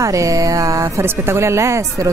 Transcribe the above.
A fare spettacoli all'estero.